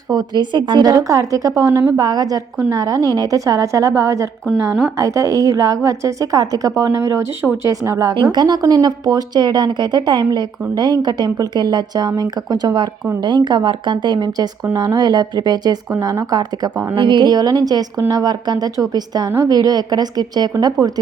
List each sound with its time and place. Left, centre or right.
0.1 s a woman's voice: right
8.2 s a woman's voice: right
8.7 s a woman's voice: right
13.2 s a woman's voice: right
17.2 s a woman's voice: right
19.4 s a woman's voice: right